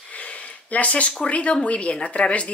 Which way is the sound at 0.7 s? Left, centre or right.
Left.